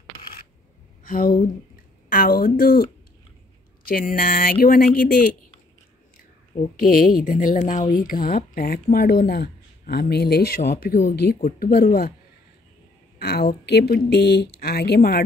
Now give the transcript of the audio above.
ಹೌದು ಹೌದು, ಚೆನ್ನಾಗಿ ಒಣಗಿದೆ. ಓಕೆ, ಇದನ್ನೆಲ್ಲ ನಾವು ಈಗ ಪ್ಯಾಕ್ ಮಾಡೋಣ, ಆಮೇಲೆ ಶಾಪಿಗೆ ಹೋಗಿ ಕೊಟ್ಟು ಬರುವ. ಓಕೆ ಬುಡ್ಡಿ, ಹಾಗೆ ಮಾಡು.